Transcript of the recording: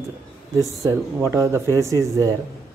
This whatever the face is there.